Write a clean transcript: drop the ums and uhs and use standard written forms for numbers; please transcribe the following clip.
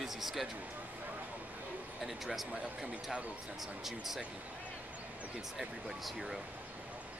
Busy schedule and address my upcoming title defense on June 2nd against everybody's hero,